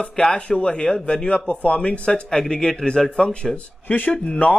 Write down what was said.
Of cache over here, when you are performing such aggregate result functions, you should not